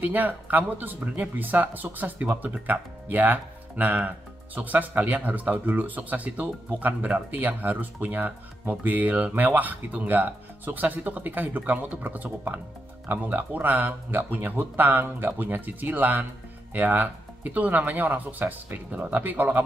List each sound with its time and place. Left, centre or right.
0.0 s speech: right